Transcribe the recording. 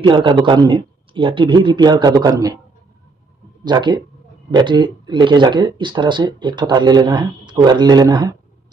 Repair का दुकान में या टीवी रिपेयर का दुकान में जाके बैटरी लेके जाके इस तरह से एक ठो तार ले लेना है, वायर ले लेना है।